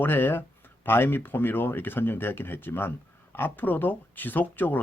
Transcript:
올해 Buy Me For Me로 이렇게 선정되었긴 했지만 앞으로도 지속적으로.